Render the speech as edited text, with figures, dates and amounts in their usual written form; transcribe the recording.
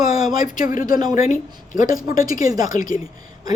वाईफच्या विरुद्ध नवऱ्यानी घटस्फोटाची केस दाखल केली. आणि.